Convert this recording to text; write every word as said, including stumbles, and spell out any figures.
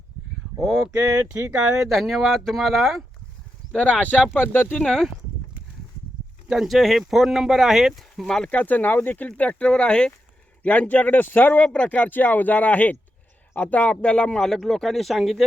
Okay, ठीक आहे, धन्यवाद तुम्हाला. तर अशा पद्धतीनं त्यांचे हे फोन नंबर आहेत. मालकाचं नाव देखील ट्रॅक्टरवर आहे. यांच्याकडे सर्व प्रकारचे अवजार आहेत. आता आपल्याला मालक लोकांनी सांगितले.